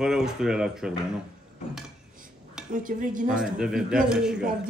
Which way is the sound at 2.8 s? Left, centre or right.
Right.